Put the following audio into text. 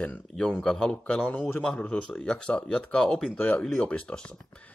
Jonka halukkailla on uusi mahdollisuus jatkaa opintoja yliopistossa.